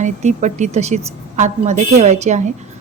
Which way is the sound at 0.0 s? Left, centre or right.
Right.